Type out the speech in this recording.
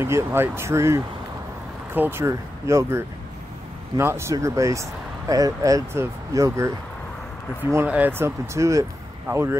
Get like true culture yogurt, not sugar-based additive yogurt. If you want to add something to it, I would